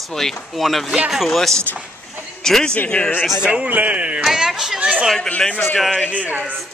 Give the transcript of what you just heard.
One of the coolest. Jason here is so lame. I actually Just like the lamest guy here.